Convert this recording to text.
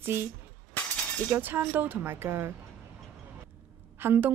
肢，亦有餐刀同埋鋸。行動。